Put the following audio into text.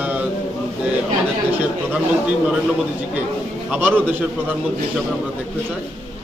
যে আমাদের দেশের প্রধানমন্ত্রী নরেন্দ্র মোদীজিকে আবারও দেশের প্রধানমন্ত্রী হিসাবে আমরা দেখতে চাই।